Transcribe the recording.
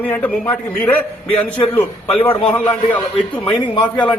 అంటే ముమ్మాటికి మీరే, మీ అనుచరులు పల్లివాడ మోహన్ లాంటి వ్యక్తులు, మైనింగ్ మాఫియా లాంటి.